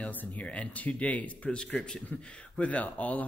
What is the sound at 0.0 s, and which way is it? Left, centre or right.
Speech, left.